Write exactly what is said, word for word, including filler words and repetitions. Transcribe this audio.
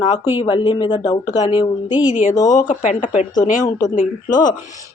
నాకు ఈ వల్లి మీద డౌట్గానే ఉంది, ఇది ఏదో ఒక పెంట పెడుతూనే ఉంటుంది ఇంట్లో.